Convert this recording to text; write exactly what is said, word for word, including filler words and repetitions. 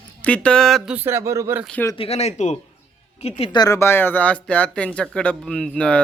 तिथं दुसऱ्या बरोबर खेळते का नाही तू? किती तर बाया असत्या त्यांच्याकडं. अं,